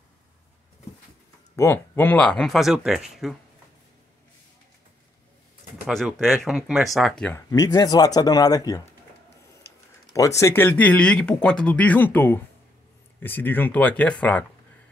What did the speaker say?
Bom, vamos lá, vamos fazer o teste, viu? Vamos fazer o teste, vamos começar aqui, ó. 1200 watts a danada aqui, ó. Pode ser que ele desligue por conta do disjuntor. Esse disjuntor aqui é fraco.